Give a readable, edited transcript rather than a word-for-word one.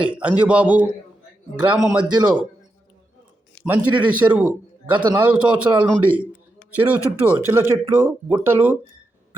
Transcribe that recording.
అంజిబాబు. గ్రామ మధ్యలో మంచినీటి చెరువు గత 4 సంవత్సరాల నుండి చెరువు చుట్టూ చిల్ల చెట్లు, గుట్టలు.